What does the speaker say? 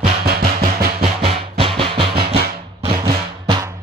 (no speech)